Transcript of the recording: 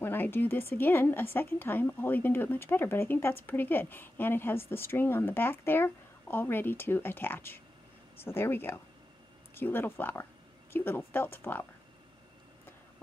When I do this again a second time, I'll even do it much better, but I think that's pretty good. And it has the string on the back there all ready to attach. So there we go. Cute little flower. Cute little felt flower.